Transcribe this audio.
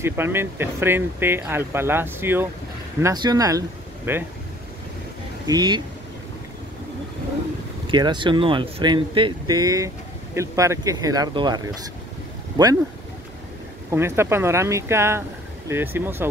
Principalmente frente al Palacio Nacional, ¿ve? Y quieras o no, al frente del Parque Gerardo Barrios. Bueno, con esta panorámica le decimos a